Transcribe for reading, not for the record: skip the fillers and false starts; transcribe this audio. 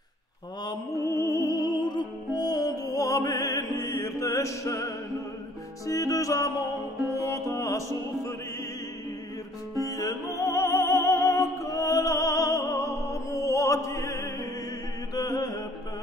Amour, on doit bénir tes chaînes, si deux amants ont à souffrir, ils n'ont que la moitié des peines.